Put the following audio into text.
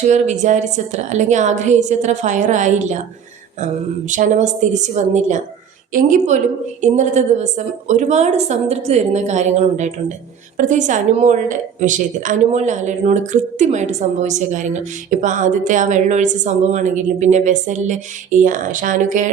വിചാരിച്ചത്ര അല്ലെങ്കിൽ ആഗ്രഹിച്ചത്ര ഫയറായില്ല, ഷാനവാസ് തിരിച്ചു വന്നില്ല. എങ്കിൽ പോലും ഇന്നലത്തെ ദിവസം ഒരുപാട് സംതൃപ്തി തരുന്ന കാര്യങ്ങളുണ്ടായിട്ടുണ്ട്. പ്രത്യേകിച്ച് അനുമോളുടെ വിഷയത്തിൽ അനുമോൾ ലാലേട്ടനോട് കൃത്യമായിട്ട് സംഭവിച്ച കാര്യങ്ങൾ. ഇപ്പോൾ ആദ്യത്തെ ആ വെള്ളമൊഴിച്ച സംഭവമാണെങ്കിലും പിന്നെ വെസലിൽ ഈ ഷാനുക്ക.